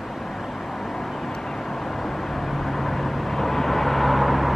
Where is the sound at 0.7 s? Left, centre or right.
Centre.